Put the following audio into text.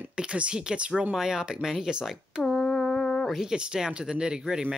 Because he gets real myopic, man. He gets like, he gets down to the nitty gritty, man.